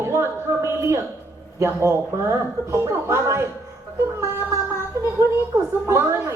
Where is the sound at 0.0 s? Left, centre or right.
Right.